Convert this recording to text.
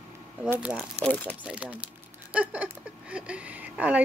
I love that. Oh, it's upside down. And I